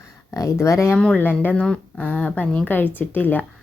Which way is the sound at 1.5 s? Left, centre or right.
Centre.